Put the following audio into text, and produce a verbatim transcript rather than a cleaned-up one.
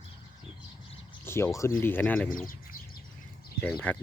เขียวขึ้นดีขนาดเลยพี่น้อง แปลงผัก